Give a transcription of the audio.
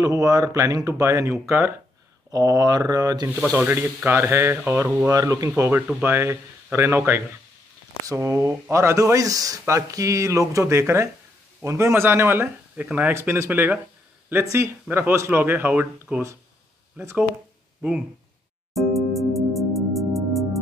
Who are planning to buy a new car और जिनके पास already एक कार है और who are looking forward to buy Renault Kiger. So और otherwise बाकी लोग जो देख रहे हैं उनको भी मज़ा आने वाला है, एक नया एक्सपीरियंस मिलेगा। Let's see, मेरा फर्स्ट व्लॉग है, how it goes. Let's go, boom.